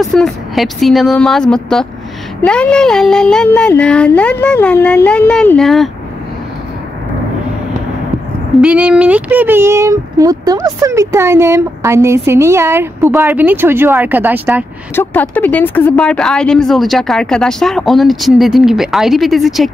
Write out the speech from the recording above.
Musunuz? Hepsi inanılmaz mutlu. La la la la la la la la la la la la la la. Benim minik bebeğim. Mutlu musun bir tanem? Annen seni yer. Bu Barbie'nin çocuğu arkadaşlar. Çok tatlı bir deniz kızı Barbie ailemiz olacak arkadaşlar. Onun için dediğim gibi ayrı bir dizi çektim.